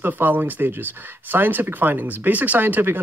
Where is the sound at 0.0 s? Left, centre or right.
Right.